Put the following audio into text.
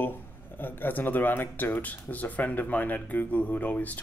As another anecdote, there's a friend of mine at Google who would always